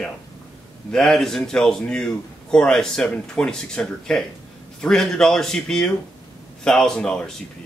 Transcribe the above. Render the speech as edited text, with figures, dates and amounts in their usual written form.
That is Intel's new Core i7 2600K. $300 CPU, $1,000 CPU.